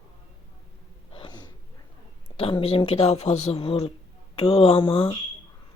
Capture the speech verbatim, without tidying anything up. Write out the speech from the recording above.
Tam bizimki daha fazla vurdu ama.